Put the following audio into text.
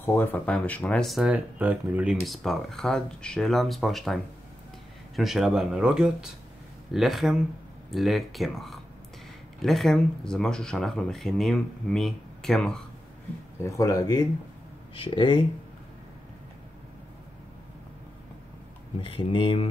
חורף 2018, פרק מילולי מספר 1, שאלה מספר 2. יש לנו שאלה באנלוגיות, לחם לקמח. לחם זה משהו שאנחנו מכינים מקמח. אני יכול להגיד ש-A מכינים.